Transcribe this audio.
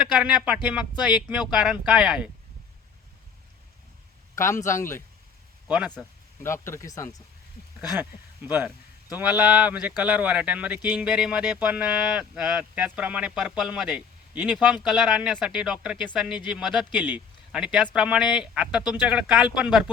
करण्यापाठीमागचं एकमेव कारण काय आहे? काम चांगलं आहे. कोणाचं? डॉक्टर किसानचं. बर, तुम्हाला म्हणजे कलर व्हरायट्यांमध्ये किंगबेरीमध्ये पण त्याचप्रमाणे पर्पलमध्ये युनिफॉर्म कलर आणण्यासाठी डॉक्टर किसाननी जी मदत केली आणि त्याचप्रमाणे आता तुमच्याकडे काल पण भरपूर.